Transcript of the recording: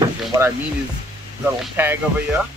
And what I mean is, we've got a little tag over here.